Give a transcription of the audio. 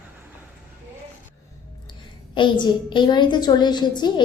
এই যে এই বাড়িতে চলে এসেছি।